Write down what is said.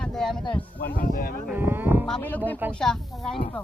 Diameters. 100 diameter. Pabilog din po siya. Kagaya nito.